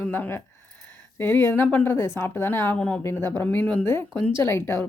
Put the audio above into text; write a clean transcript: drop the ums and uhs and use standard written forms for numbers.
இருந்தாங்க. சரி என்ன பண்ணுறது, சாப்பிட்டு தானே ஆகணும் அப்படின்னது. அப்புறம் மீன் வந்து கொஞ்சம் லைட்டாக ஒரு